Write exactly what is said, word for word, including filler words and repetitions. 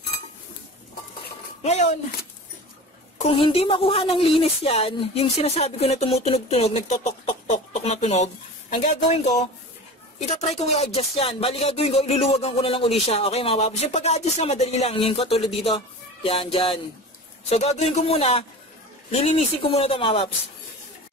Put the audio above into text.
Ngayon, kung hindi makuha ng linis yan, yung sinasabi ko na tumutunog-tunog, nagtotok-tok-tok-tok na tunog, ang gagawin ko, itatry kong i-adjust yan. Bali gagawin ko, iluluwagan ko na lang uli siya. Okay mga paps? Yung pag-adjust na madali lang, yung katulad dito. Yan, dyan. So gagawin ko muna, lilinisin ko muna ito mga paps.